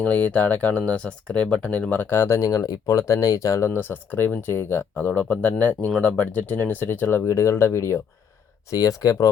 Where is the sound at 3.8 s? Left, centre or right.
Left.